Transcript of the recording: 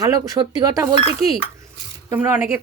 ভালো সত্যি কথা বলতে কি, তোমরা অনেকে।